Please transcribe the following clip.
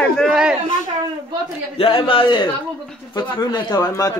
Yaa imaadeen fatxuuna taa waa imaatay.